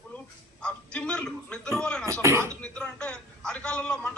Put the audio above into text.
ఆ తిమ్మిర్లు, నిద్రపోలేను అసలు. రాత్రి నిద్ర అంటే అరికాలంలో మంట.